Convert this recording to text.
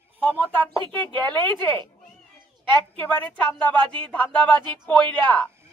ক্ষমতার থেকে গেলেই যে একেবারে চান্দাবাজি ধান্দাবাজি কইরা।